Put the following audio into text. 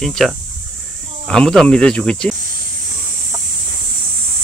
진짜 아무도 안 믿어주겠지?